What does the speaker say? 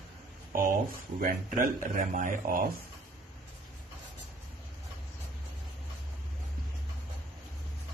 Of ventral rami of